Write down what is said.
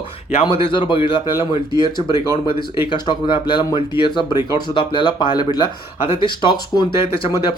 यामध्ये जर बघितलं, आपल्याला मल्टीइयरच्या ब्रेकआउटमध्ये एका स्टॉकमध्ये आपल्याला मल्टीइयरचा ब्रेकआउट सुद्धा आपल्याला पाहायला भेटला. आता ते स्टॉक्स कोणते आहेत त्याच्यामध्ये?